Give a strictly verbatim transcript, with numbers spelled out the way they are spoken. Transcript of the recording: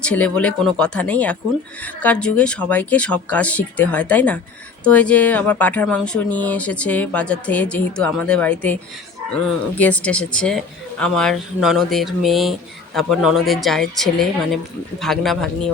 ছেলে বলে কোনো কথা নেই, এখনকার যুগে সবাইকে সব কাজ শিখতে হয়, তাই না? তো এই যে আবার পাঁঠার মাংস নিয়ে এসেছে বাজার থেকে, যেহেতু আমাদের বাড়িতে গেস্ট এসেছে, আমার ননদের মেয়ে, তারপর ননদের জায়ের ছেলে, মানে ভাগনা ভাগ্নি।